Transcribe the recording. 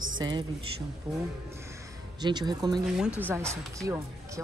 Seven de shampoo. Gente, eu recomendo muito usar isso aqui, ó, que é